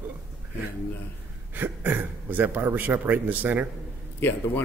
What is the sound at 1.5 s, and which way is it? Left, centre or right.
Speech, right.